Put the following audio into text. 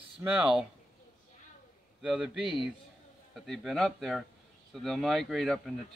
Smell the other bees that they've been up there, so they'll migrate up into